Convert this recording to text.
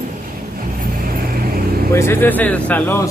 Pues este es el salón.